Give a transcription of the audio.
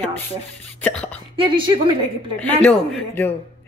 यहाँ से। Stop. ये ऋषि को मिलेगी प्लेट, मैं No, no.